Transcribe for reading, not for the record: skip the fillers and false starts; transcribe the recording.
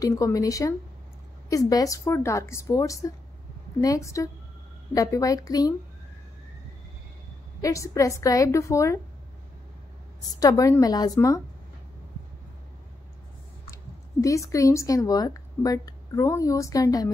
Combination is best for dark spots. Next, Depiwhite cream. It's prescribed for stubborn melasma. These creams can work, but wrong use can damage.